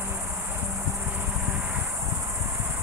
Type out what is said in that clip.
(no speech)